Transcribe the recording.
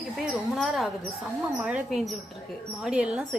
போய் ரொம்ப நேரம் ஆகுது. செம்ம மழை பெஞ்சு விட்டுருக்கு. மாடியெல்லாம்.